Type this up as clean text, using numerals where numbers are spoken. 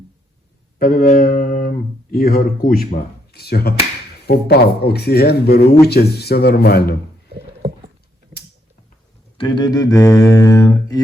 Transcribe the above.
Па-бам! Ігор Кучма. Все. Попав. Оксиген, беру участь, все нормально. Ти-ди-ди-дин.